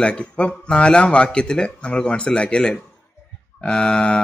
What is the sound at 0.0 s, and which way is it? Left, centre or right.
Speech, centre.